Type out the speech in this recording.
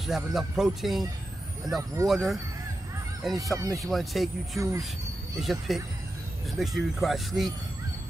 Should have enough protein, enough water. Any supplements you want to take, you choose, is your pick. Just make sure you require sleep.